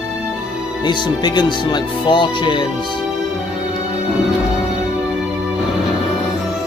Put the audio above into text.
Need some big ones, some like 4 chains.